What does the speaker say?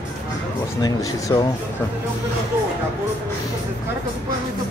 Wasn't English at all. So.